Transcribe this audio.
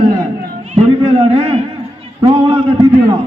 பொறுமையிலாடு கோவலாம் அந்த தீர்த்துக்கலாம்.